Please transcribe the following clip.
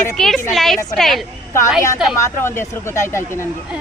Kids life style. ಕಾವ್ಯ ಅಂತ ಮಾತ್ರ ಒಂದು ಹೆಸರು ಗೊತ್ತಾಯ್ತೈತೆ ನನಗೆ.